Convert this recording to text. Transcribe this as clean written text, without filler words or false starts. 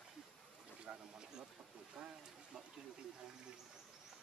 ឡើងតំបន់ដុតផុតទូកាដកជើងទិញខាង។